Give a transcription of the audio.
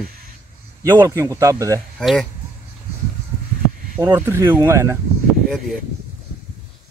Yawalkiin ku taabade. Haye. Un horta reewunga ana. Eed.